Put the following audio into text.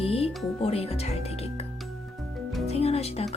오버레이가 잘 되게끔 생활하시다가.